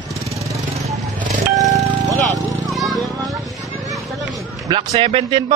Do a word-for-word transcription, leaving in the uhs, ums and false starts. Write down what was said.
Wala. Block seventeen po.